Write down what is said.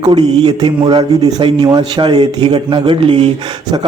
येथे मोरारजी देसाई निवास शाळेत ही घटना घडली. सकाळी.